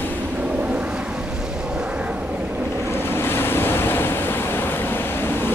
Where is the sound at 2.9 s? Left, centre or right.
Left.